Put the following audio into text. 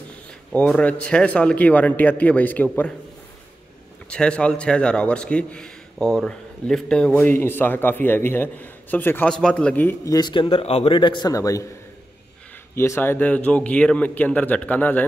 और 6 साल की वारंटी आती है भाई इसके ऊपर, 6 साल 6000 आवर्स की। और लिफ्ट वही हिस्सा है, काफ़ी हैवी है। सबसे खास बात लगी ये इसके अंदर हवर रिडक्शन है भाई। ये शायद जो गियर में के अंदर झटका ना जाए।